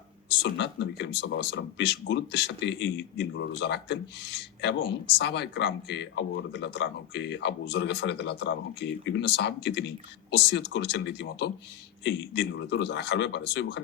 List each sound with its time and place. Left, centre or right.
0.4 s speech: left